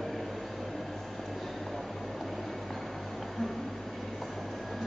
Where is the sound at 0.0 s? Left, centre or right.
Centre.